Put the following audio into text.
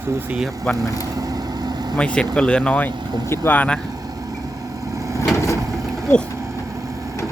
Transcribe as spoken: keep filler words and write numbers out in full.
สูสีครับวันหนึ่ง ไม่เสร็จก็เหลือน้อย ผมคิดว่านะ โอ้